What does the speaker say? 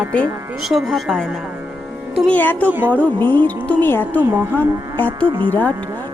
শোভা পায় না। তুমি এত বড় বীর, তুমি এত মহান, এত বিরাট।